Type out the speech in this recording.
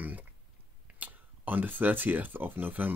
On the 30th of November.